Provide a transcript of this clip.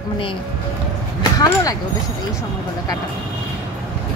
মানে ভালো লাগে ওদের সাথে এই সময়গুলো কাটানো।